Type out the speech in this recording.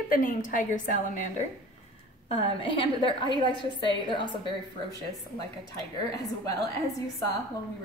The name tiger salamander. And I like to say they're also very ferocious, like a tiger as well, as you saw while we were.